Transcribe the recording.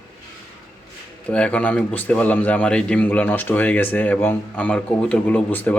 তো এখন আমি বুঝতে পারলাম যে আমার এই ডিমগুলো নষ্ট হয়ে গেছে এবং আমার কবুতরগুলো বুঝতে।